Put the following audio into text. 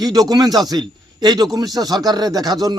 কি ডকুমেন্টস আছিল, এই ডকুমেন্টসটা সরকারের দেখার জন্য।